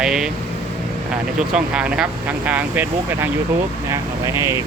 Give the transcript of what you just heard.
ในทุกช่องทางนะครับ ทาง Facebook และทาง YouTube นะฮะเอาไว้ให้